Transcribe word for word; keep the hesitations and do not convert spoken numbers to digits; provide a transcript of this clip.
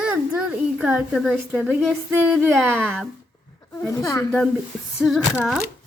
Dur dur, ilk arkadaşlara göstereceğim. Hadi şuradan bir ısırık al.